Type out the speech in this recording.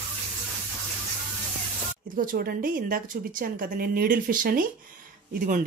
ఇదిగో చూడండి, ఇందాక చూపించాను కదా నేను నీడిల్ ఫిష్ అని, ఇదిగోండి.